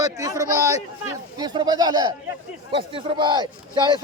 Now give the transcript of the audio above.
30 रुपये, 30 रुपये झालं, 35 रुपये, 40.